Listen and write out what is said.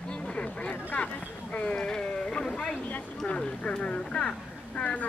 人種というか、腐敗というか。